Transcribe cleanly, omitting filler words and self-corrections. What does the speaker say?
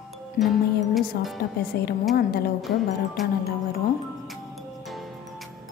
நம்ம எவ்வளோ சாஃப்டாக பிசைகிறோமோ அந்தளவுக்கு பரோட்டா நல்லா வரும்.